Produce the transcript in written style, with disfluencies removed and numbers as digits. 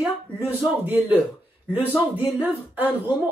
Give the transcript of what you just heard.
Le genre ديال l'œuvre. Le genre ديال l'œuvre un roman.